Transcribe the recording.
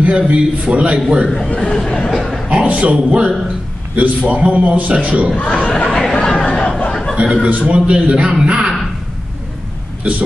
Heavy for light work. Also, work is for homosexuals. And if it's one thing that I'm not, it's a